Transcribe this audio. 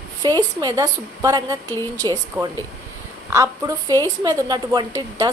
Face మీద శుభ్రంగా clean చేసుకోండి. అప్పుడు ఫేస్ మీద ఉన్నటువంటి డస్ట్.